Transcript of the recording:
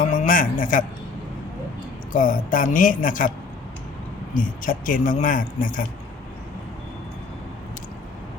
มากๆนะครับ ก็ตามนี้นะครับ นี่ชัดเจนมากๆนะครับ